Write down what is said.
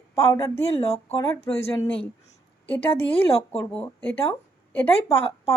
Powder দিয়ে lock করার প্রয়োজন নেই, এটা দিয়েই লক করব। এটাই।